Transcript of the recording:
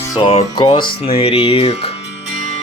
Високосний рік.